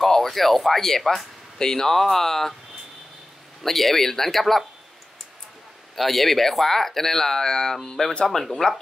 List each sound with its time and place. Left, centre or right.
0.0 s speech: centre
3.6 s speech: centre
5.9 s speech: centre; by 8.3 s left
8.3 s speech: centre